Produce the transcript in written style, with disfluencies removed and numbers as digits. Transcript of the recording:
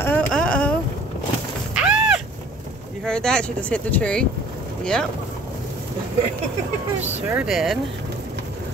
Uh-oh, uh-oh. Ah! You heard that? She just hit the tree. Yep. Sure did.